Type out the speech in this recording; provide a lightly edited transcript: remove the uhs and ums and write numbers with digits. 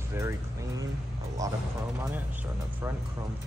Very clean, a lot of chrome on it. Starting up front, chrome.